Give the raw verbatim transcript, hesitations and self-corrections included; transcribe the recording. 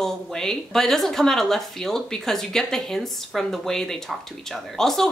Way, but it doesn't come out of left field because you get the hints from the way they talk to each other. Also,